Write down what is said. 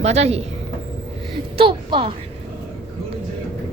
맞아히. 또 봐.